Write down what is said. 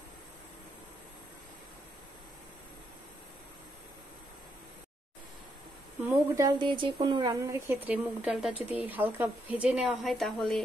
মুগ ডাল দিয়ে যে কোনো রান্নার ক্ষেত্রে মুগ ডালটা যদি হালকা ভেজে নেওয়া হয় তাহলে